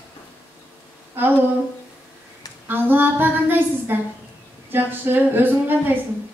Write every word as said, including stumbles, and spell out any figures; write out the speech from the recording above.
Алло. Алло, апа, кандайсыздар? Жакшы, өзүң кандайсың?